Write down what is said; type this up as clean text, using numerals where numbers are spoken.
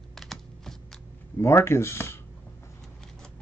Marcus.